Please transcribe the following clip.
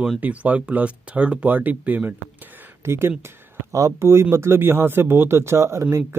25 plus third party payment, ठीक है। आप मतलब यहाँ से बहुत अच्छा अर्निंग।